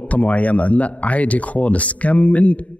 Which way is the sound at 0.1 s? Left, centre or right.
Left.